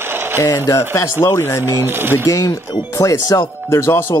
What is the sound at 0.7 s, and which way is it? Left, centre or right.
Speech, left.